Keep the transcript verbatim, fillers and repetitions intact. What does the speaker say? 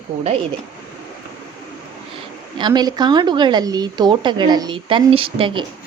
ಕೂಡ ಇದೆ. ಆಮೇಲೆ ಕಾಡುಗಳಲ್ಲಿ, ತೋಟಗಳಲ್ಲಿ ತನ್ನಿಷ್ಟಕ್ಕೆ.